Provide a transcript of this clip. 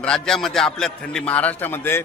राज्यामध्ये आपल्या थंडी महाराष्ट्रामध्ये.